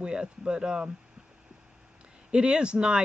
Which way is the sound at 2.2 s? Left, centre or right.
Centre.